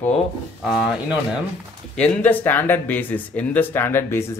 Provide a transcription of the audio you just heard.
இப்போது இன்னொன்று, எந்த ஸ்டாண்டர்ட் பேசிஸ்.